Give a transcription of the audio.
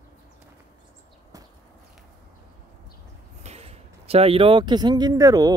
자, 이렇게 생긴 대로